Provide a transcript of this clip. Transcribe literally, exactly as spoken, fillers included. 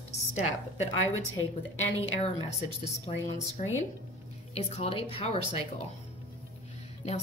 Step that I would take with any error message displaying on the screen is called a power cycle. Now,